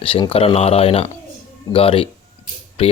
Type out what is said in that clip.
శంకరనారాయణ గారి.